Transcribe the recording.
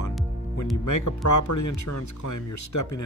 When you make a property insurance claim, you're stepping